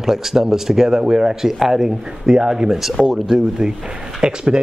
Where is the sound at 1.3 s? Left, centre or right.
Centre.